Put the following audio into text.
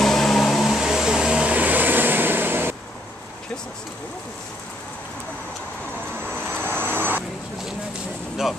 Չես ասի, Լավ։